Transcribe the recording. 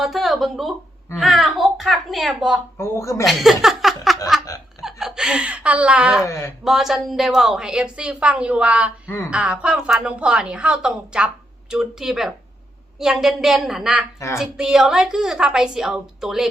เธอเบิ่งดู 56 คักแน่บ่ โอ้ คือแม่น อันละ เออ บ่ ฉันได้เว้าให้ FC ฟังอยู่ว่า ความฝันของพ่อนี่ เฮาต้องจับจุดที่แบบอิหยังเด่นๆ น่ะนะ สิตีเอาเลย คือถ้าไปสิเอาตัวเลข